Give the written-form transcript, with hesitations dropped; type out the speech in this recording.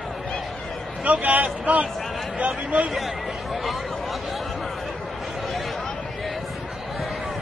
Go, guys, come on. You gotta be moving.